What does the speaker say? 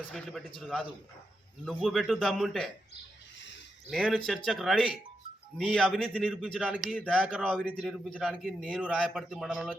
Press మీట్లు పెట్టించడు కాదు, నువ్వు పెట్టు దమ్ముంటే. నేను చర్చకు రెడీ. నీ అవినీతి నిరూపించడానికి, దయాకర్రావు అవినీతి నిరూపించడానికి నేను రాయపర్తి మండలంలో.